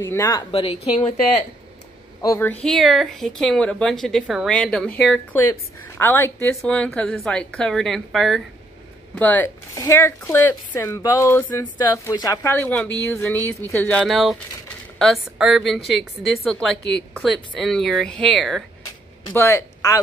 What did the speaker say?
Not, but it came with that. Over here, it came with a bunch of different random hair clips. I like this one because it's like covered in fur. But hair clips and bows and stuff, which I probably won't be using these because y'all know us urban chicks, this look like it clips in your hair. But I